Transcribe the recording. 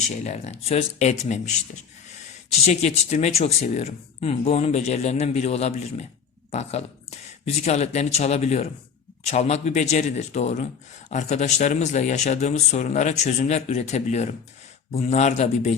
Şeylerden söz etmemiştir. Çiçek yetiştirmeyi çok seviyorum. Bu onun becerilerinden biri olabilir mi? Bakalım. Müzik aletlerini çalabiliyorum. Çalmak bir beceridir, doğru. Arkadaşlarımızla yaşadığımız sorunlara çözümler üretebiliyorum. Bunlar da bir